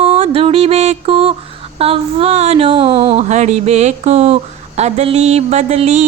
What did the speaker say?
ದುಡಿಬೇಕು, ಅವ್ವನೋ ಹಡಿಬೇಕು, ಅದಲಿ ಬದಲಿ.